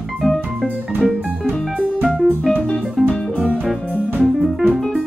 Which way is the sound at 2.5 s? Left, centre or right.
Left.